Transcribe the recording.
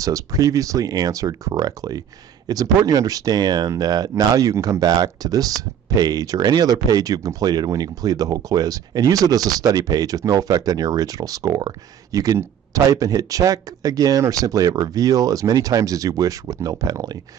Says previously answered correctly. It's important you understand that now you can come back to this page or any other page you've completed when you complete the whole quiz and use it as a study page with no effect on your original score. You can type and hit check again or simply hit reveal as many times as you wish with no penalty.